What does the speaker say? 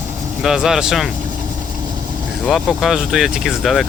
Да, зараз ще вам зла покажу, то я тільки здалека.